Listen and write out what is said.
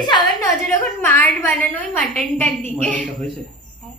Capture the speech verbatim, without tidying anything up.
সবার নজর এখন মার বানানো ওই মাটনটার দিকে। মাটনটা হয়েছে?